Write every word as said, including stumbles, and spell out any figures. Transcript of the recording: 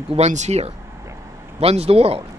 Runs here, runs the world.